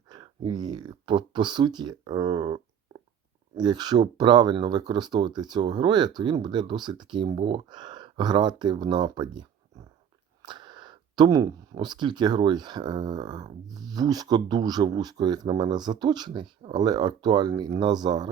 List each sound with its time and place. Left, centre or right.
0.1 s speech: centre
3.6 s speech: centre